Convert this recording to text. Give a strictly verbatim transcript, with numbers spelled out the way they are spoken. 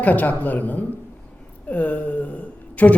Kaçaklarının e,